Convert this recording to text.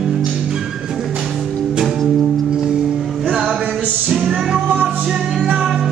And I've been sitting watching life.